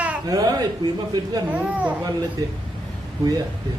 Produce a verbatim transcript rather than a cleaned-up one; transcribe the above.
เออไอ้ปุ๋ยมาเป็นเพื่อนหนูบอกวันเลยเจ๊ ปุ๋ยอ่ะเจ๊